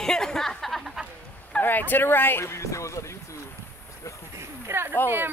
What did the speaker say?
All right, to the right. Wait for you to say what's up to YouTube. Get out the damn.